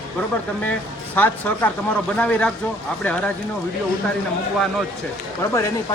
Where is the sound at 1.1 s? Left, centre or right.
Centre.